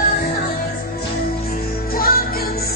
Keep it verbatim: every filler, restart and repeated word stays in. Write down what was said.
What can